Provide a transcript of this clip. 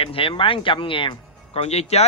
Thì em bán 100.000, còn dây chế.